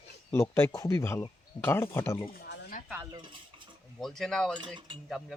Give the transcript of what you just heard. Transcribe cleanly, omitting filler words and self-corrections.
লোকটাই খুবই ভালো, গাঁড় ফাটা লোক। ভালো না কালো। বলছে না, বলছে।